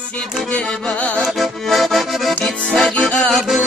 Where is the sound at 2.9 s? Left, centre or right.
Left.